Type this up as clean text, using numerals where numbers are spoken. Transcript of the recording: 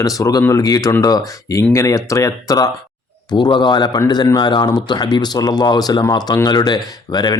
സ്വർഗം നൽകിയിട്ടുണ്ട്. ഇങ്ങനെ എത്രയെത്ര പൂർവകാല പണ്ഡിതന്മാരാണ് മുത്തു ഹബീബ് സല്ലല്ലാഹു അലൈഹി വസല്ലമ തങ്ങളുടെ വരവിനെ.